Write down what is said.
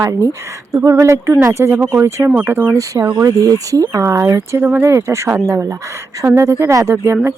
পারিনি। দুপুরবেলা একটু নাচা ঝাপা করেছিলাম, ওটা তোমাদের শেয়ার করে দিয়েছি। আর হচ্ছে তোমাদের এটা সন্ধ্যাবেলা, সন্ধ্যা থেকে রাত অবধি আমরা।